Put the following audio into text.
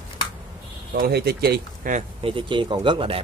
Con Hitachi ha, Hitachi còn rất là đẹp.